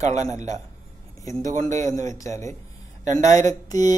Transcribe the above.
കള്ളനല്ല. എന്തുകൊണ്ട് എന്ന് വെച്ചാൽ 2000.